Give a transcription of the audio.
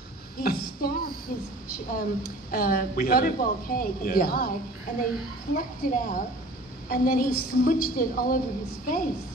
He stabbed his butterball cake in the eye, and they plucked it out, and then he smooched it all over his face.